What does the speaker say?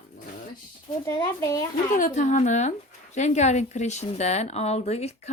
Burada da B Burada da Taha'nın rengarenk kreşinden aldığı ilk